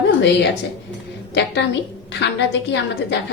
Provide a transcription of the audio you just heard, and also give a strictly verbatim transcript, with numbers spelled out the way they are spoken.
হয়ে গেছে। তো একটা আমি ঠান্ডা দেখি আমাদের দেখা।